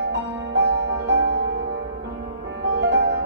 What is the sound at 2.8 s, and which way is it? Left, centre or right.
Music, right.